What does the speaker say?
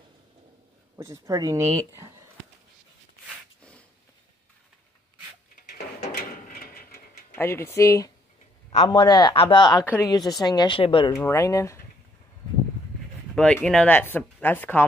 which is pretty neat. As you can see, I could have used this thing yesterday, but it was raining. But you know, that's common.